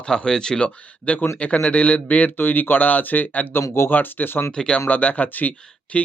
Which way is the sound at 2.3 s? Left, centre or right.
Left.